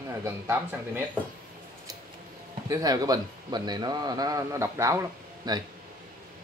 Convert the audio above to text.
Gần 8 cm. Tiếp theo cái bình này nó độc đáo lắm. Đây.